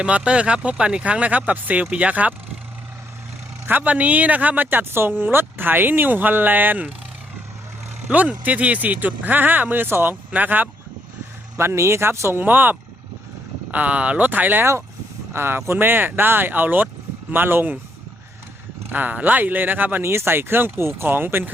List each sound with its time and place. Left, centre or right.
0.0 s speech: centre
3.7 s speech: right
8.0 s speech: right
11.5 s speech: right
12.4 s speech: right
14.6 s speech: right
18.9 s speech: right